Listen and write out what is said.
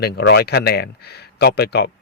100 คะแนน ก็ประกอบ